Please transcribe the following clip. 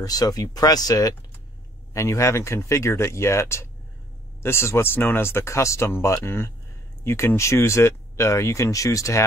So if you press it and you haven't configured it yet, this is what's known as the custom button. You can choose it. You can choose to have